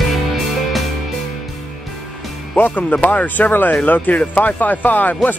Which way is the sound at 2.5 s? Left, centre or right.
Left.